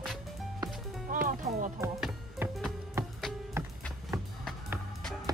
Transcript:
아, 더워 더워.